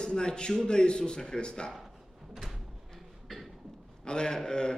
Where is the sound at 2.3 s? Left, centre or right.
Centre.